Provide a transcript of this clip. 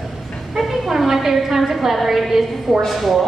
I think one of my favorite times to collaborate is before school.